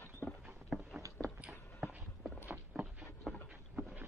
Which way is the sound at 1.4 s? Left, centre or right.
Centre.